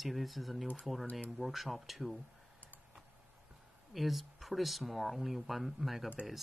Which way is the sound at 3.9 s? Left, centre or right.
Centre.